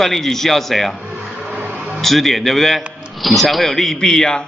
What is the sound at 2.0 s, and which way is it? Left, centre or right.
A man's voice, centre.